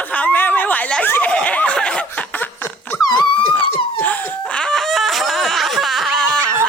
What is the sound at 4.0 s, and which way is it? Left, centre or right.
Laughter, left.